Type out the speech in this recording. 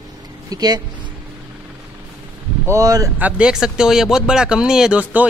ठीक है। और आप देख सकते हो ये बहुत बड़ा कंपनी है दोस्तों।